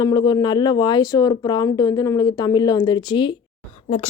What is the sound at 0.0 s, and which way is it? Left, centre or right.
Speech, centre.